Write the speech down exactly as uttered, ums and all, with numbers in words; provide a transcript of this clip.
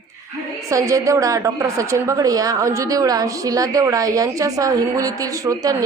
Sanjay Devda, doctor Sachin Bagdia, Anju Devda, Sheila Devda यांच्यासह हिंगोलीतील श्रोत्यांनी.